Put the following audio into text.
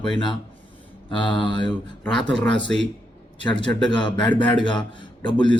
పైన రాతలు రాసి చెడ్డగా బ్యాడ్గా డబ్బులు.